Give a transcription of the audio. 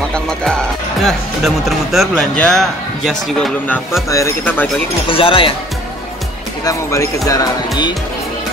Makan-makan. Nah, udah muter-muter belanja, jas juga belum dapat. Akhirnya kita balik lagi mau ke Zara ya. Kita mau balik ke Zara lagi.